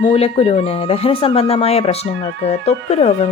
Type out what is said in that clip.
മൂലക്കുരുവിന്, ദഹന സംബന്ധമായ പ്രശ്നങ്ങൾക്ക്, ത്വക്ക് രോഗങ്ങൾ.